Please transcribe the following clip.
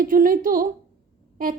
এর জন্যই তো।